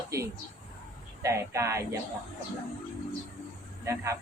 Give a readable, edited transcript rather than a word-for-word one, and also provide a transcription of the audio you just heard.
จริง แต่กายยังอ่อนกำลัง นะครับ